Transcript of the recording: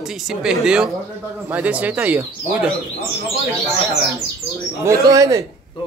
Se perdeu. Mas desse jeito aí, ó. Cuida. Voltou, Renê?